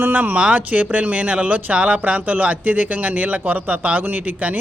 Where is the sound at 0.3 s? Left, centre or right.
Right.